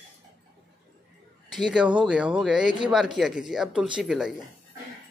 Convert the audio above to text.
ठीक है, हो गया, हो गया, एक ही बार किया कीजिए। अब तुलसी पिलाइए।